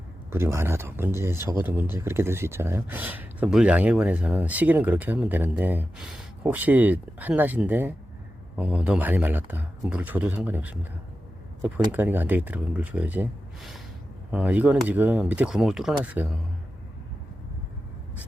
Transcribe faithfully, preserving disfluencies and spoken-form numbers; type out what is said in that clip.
물이 많아도 문제, 적어도 문제, 그렇게 될 수 있잖아요. 그래서 물 양에 관해서는 시기는 그렇게 하면 되는데, 혹시 한낮인데 어, 너무 많이 말랐다, 물을 줘도 상관이 없습니다. 보니까 이거 안 되겠더라고요. 물 줘야지. 어, 이거는 지금 밑에 구멍을 뚫어놨어요.